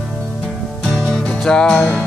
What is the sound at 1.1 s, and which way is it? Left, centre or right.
Music, centre.